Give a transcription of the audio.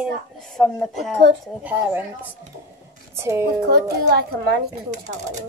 From the parents to... We could do like a mannequin challenge.